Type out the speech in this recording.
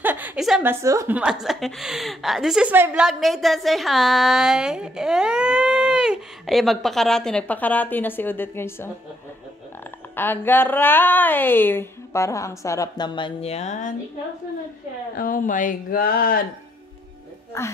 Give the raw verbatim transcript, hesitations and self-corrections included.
Isa masum. Uh, this is my vlog, Nathan. Say hi. Hey! Ay, magpakarate. Nagpakarate na si Odette, guys. Oh. Agaray! Para ang sarap naman yan. Ikaw sunod siya. Oh my God.